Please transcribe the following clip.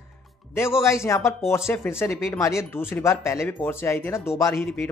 देखो गाइस यहाँ पर पोर्शे फिर से रिपीट मारी है दूसरी बार, पहले भी पोर्शे आई थी ना, दो बार ही रिपीट।